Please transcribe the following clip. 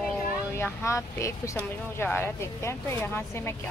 यहाँ पे कुछ समझ में मुझे आ रहा है, देखते हैं। तो यहाँ से मैं क्या